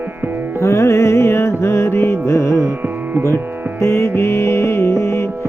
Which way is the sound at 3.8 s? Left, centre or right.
Left.